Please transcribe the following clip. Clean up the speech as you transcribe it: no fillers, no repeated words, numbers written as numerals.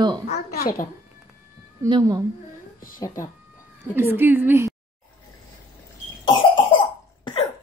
No. Shut up. No, Mom. Shut up. Excuse me.